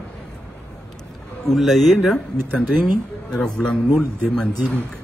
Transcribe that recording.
Olona hendry a mitandregny raha volagnin'olo de mandinika.